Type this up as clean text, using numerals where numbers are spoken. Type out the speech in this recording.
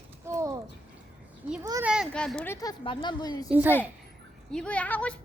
또 이분은 그냥 놀이터에서 만난 분이신데 이분이 하고 싶.